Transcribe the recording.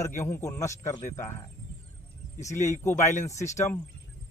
गेहूं को नष्ट कर देता है। इसलिए eco balance system.